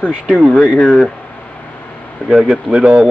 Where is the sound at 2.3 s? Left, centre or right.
Centre.